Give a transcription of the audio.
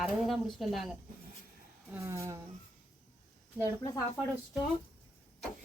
வரவு தான் முடிச்சுட்டு வந்தாங்க. இந்த அடுப்பில் சாப்பாடு வச்சிட்டோம்.